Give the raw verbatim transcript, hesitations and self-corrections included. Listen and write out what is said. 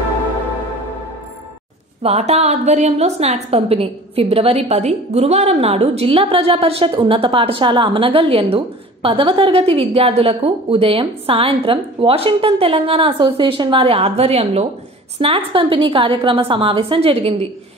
వాటా ఆధ్వర్యంలో స్నాక్స్ పంపిణీ. ఫిబ్రవరి పది గురువారం నాడు జిల్లా ప్రజా పరిషత్ ఉన్నత పాఠశాల అమనగల్ యందు పదవ తరగతి విద్యార్థులకు ఉదయం, సాయంత్రం వాషింగ్టన్ తెలంగాణ అసోసియేషన్ వారి ఆధ్వర్యంలో స్నాక్స్ పంపిణీ కార్యక్రమ సమావేశం జరిగింది.